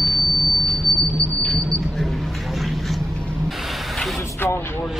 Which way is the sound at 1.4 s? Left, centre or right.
Centre.